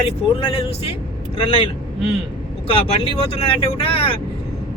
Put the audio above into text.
ఫోన్లోనే చూసి రన్ అయినా. ఒక బండి పోతున్నదంటే కూడా.